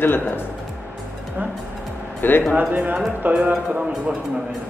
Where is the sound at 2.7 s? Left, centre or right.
Right.